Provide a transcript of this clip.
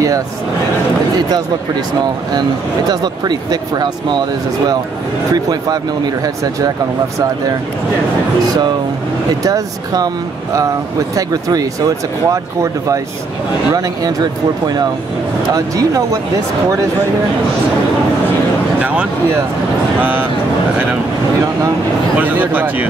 Yes, it does look pretty small, and it does look pretty thick for how small it is as well. 3.5 millimeter headset jack on the left side there. So it does come with Tegra 3, so it's a quad-core device running Android 4.0. Do you know what this port is right here? That one? Yeah. I don't. You don't know? What does it look like to you?